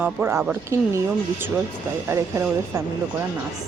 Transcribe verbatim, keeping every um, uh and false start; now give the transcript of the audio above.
পর আবার কি নিয়ম রিচুয়ালস তাই। আর এখানে ওদের ফ্যামিলি লোকেরা নাচছে।